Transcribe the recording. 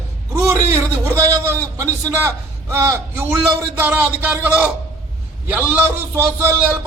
ಕ್ರೂರಿ ಹೃದಯದ ಮನುಷ್ಯನ ಉಳ್ಳವರಿದ್ದಾರ ಅಧಿಕಾರಿಗಳು ಎಲ್ಲರೂ. ಸೋಷಿಯಲ್.